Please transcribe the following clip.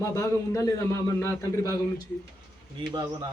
మా భాగం ఉందా లేదా? నా తండ్రి భాగం నుంచి. నీ భాగం నా.